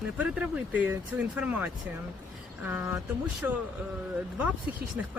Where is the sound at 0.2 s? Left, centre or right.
Centre.